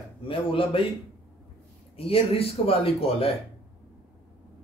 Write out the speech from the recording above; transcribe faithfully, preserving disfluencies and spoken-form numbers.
मैं बोला भाई ये रिस्क वाली कॉल है।